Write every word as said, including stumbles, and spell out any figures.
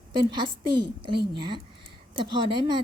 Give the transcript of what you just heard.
เป็นพลาสติกอะไรอย่างเงี้ย แต่พอได้มา